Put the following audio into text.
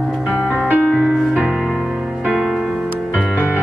(no speech)